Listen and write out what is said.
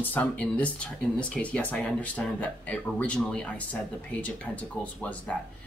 In this case, yes, I understand that originally I said the Page of Pentacles was that